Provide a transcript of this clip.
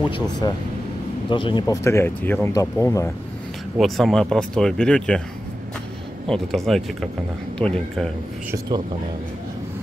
Мучился, даже не повторяйте, ерунда полная. Вот самое простое, берете, вот это, знаете, как она, тоненькая, шестерка, наверное.